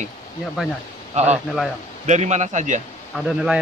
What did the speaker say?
Ya, banyak. Banyak nelayan. Dari mana saja? Ada nelayan.